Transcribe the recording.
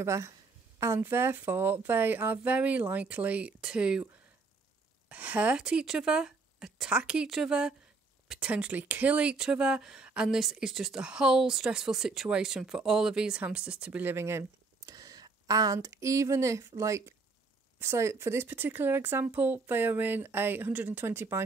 And therefore they are very likely to hurt each other, attack each other, potentially kill each other, and this is just a whole stressful situation for all of these hamsters to be living in. And even if, like, so for this particular example, they are in a 120 by